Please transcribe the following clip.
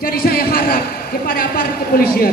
Jadi saya harap kepada aparat kepolisian.